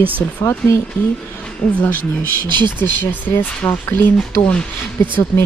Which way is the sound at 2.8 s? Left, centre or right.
Left.